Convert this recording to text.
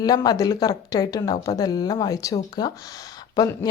അതിൽ കറക്റ്റായിട്ടുണ്ടാവും. അപ്പോൾ അതെല്ലാം വായിച്ച് നോക്കുക. അപ്പം.